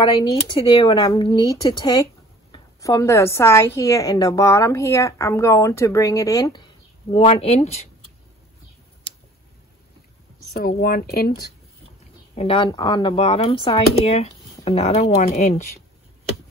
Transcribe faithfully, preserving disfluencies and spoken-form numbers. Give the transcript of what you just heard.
What I need to do, and I need to take from the side here and the bottom here, I'm going to bring it in one inch. So one inch, and then on the bottom side here, another one inch.